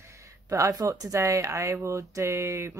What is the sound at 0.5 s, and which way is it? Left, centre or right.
Speech, right.